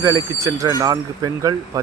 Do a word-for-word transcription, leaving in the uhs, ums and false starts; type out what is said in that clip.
வேலைக்கு சென்ற நான்கு பெண்கள்.